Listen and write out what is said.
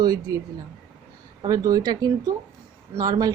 দই দিয়ে দিলাম। তবে দইটা কিন্তু নর্মাল।